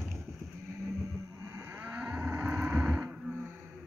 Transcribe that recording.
(no speech)